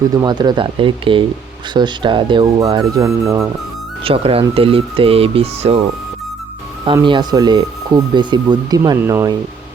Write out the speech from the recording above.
শুধুমাত্র তাদেরকেই স্রষ্টা দেওয়ার জন্য চক্রান্তে লিপ্ত এই বিশ্ব। আমি আসলে খুব বেশি বুদ্ধিমান নই।